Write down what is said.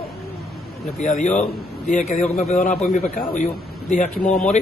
Le pedí a Dios, dije que Dios me perdonaba por mi pecado. Yo dije, aquí me voy a morir.